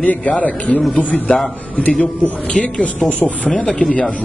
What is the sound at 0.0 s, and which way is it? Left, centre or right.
A man's voice, left.